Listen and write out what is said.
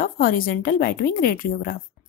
Of horizontal bitewing radiograph.